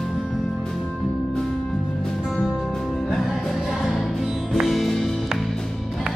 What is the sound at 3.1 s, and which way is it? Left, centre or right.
Music, centre.